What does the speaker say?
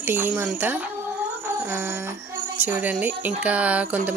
Team అంతా. చూడండి, ఇంకా కొంతమంది.